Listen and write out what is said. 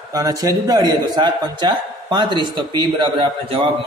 તો આના છેદ ઉડાડીએ તો 7 પંચા 35, તો પી બરાબર આપણે જવાબ.